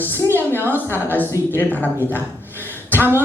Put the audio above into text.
승리하며 살아갈 수 있기를 바랍니다. 잠언.